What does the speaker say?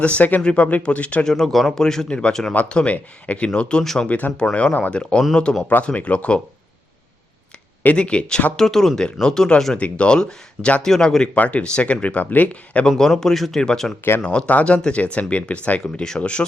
Second Republic প্রতিষ্ঠার জন্য গণপরিষদ নির্বাচনের মাধ্যমে একটি নতুন সংবিধান প্রণয়ন আমাদের অন্যতম প্রাথমিক লক্ষ্য। এদিকে ছাত্র তরুণদের নতুন রাজনৈতিক দল জাতীয় নাগরিক পার্টির সেকেন্ড রিপাবলিক এবং গণপরিষদ নির্বাচন কেন তা জানতে চেয়েছেন বিএনপির স্থায়ী কমিটির সদস্য।